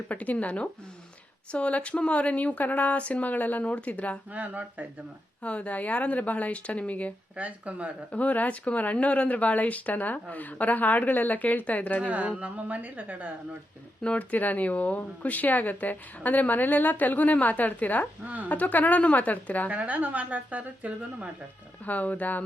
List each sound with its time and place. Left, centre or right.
0.1 s speech: left
4.3 s a woman's voice: right
5.4 s speech: left
7.3 s speech: right
8.1 s speech: left
12.0 s a woman's voice: right
14.0 s speech: left
19.7 s a woman's voice: right
21.8 s speech: left